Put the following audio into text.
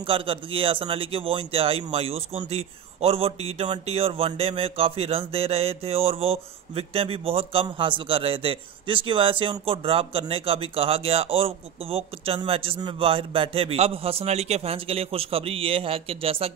कारकर्दगी हसन अली की वो इंतहाई मायूस कुन थी और वो T20 और वनडे में काफ़ी रन दे रहे थे और वो विकटें भी बहुत कम हासिल कर रहे थे, जिसकी वजह से उनको ड्रॉप करने का भी कहा गया और वो चंद मैचेस में बाहर बैठे भी। अब हसन अली के फैंस के लिए खुशखबरी ये है कि जैसा।